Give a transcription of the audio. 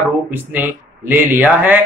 रूप इसने ले लिया है।